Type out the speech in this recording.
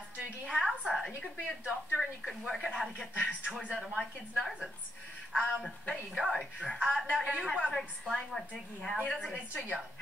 Doogie Howser. You could be a doctor and you could work out how to get those toys out of my kids' noses. There you go. Now you have to explain what Doogie Howser is. He doesn't. He's too young.